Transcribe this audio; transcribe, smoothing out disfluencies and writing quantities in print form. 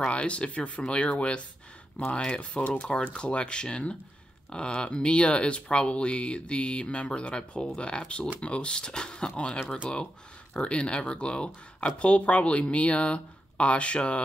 If you're familiar with my photo card collection, Mia is probably the member that I pull the absolute most on Everglow, or in Everglow. I pull probably Mia, Asha,